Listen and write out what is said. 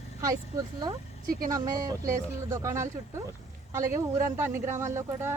High స్కూల్స్లో chicken అమ్మే ప్లేస్లు, దుకాణాల చుట్టూ, అలాగే ఊరంతా అన్ని గ్రామాల్లో కూడా.